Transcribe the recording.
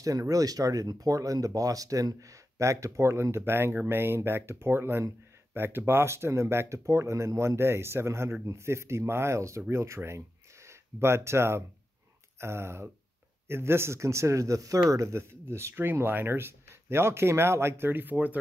It really started in Portland to Boston, back to Portland to Bangor, Maine, back to Portland, back to Boston, and back to Portland in one day, 750 miles, the real train. But this is considered the third of the Streamliners. They all came out like 34,